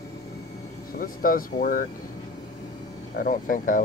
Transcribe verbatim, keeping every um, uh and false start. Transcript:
So this does work. I don't think I